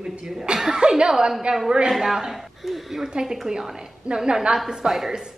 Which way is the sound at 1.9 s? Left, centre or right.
Centre.